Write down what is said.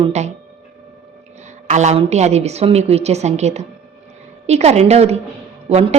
ఉంటాయి. అలా ఉంటే అది విశ్వం మీకు ఇచ్చే సంకేతం. ఇక రెండవది, వంట.